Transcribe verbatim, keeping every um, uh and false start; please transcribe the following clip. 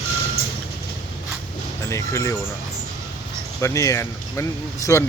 อันนี้คือริ้วเนาะ บัดนี้อันมันส่วน